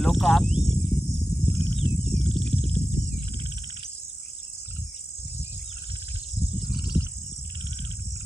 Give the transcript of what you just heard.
Look up.